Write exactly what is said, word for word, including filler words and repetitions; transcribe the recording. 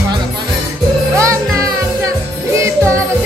Para, para aí. Ô, nada! Que dó, você.